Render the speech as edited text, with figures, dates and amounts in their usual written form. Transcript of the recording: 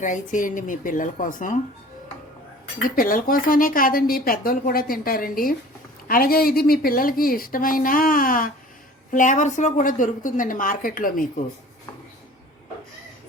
Try చేయండి మీ పిల్లల కోసం. ఇది పిల్లల కోసమే కాదండి, పెద్దోళ్ళు కూడా తింటారండి. అలాగే ఇది మీ పిల్లలకి ఇష్టమైన ఫ్లేవర్స్లో కూడా దొరుకుతుందండి మార్కెట్లో మీకు.